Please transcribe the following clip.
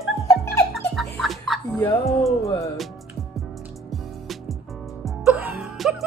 Yo.